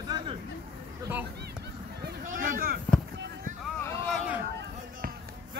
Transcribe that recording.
De bal.